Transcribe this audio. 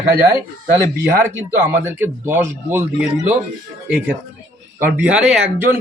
দেখা যায় তাহলে বিহার কিন্তু আমাদেরকে 10 গোল দিয়ে দিল এই ক্ষেত্রে, কারণ বিহারে একজন।